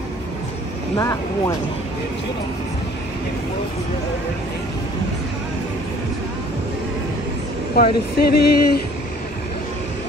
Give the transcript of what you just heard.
Not one. Party City.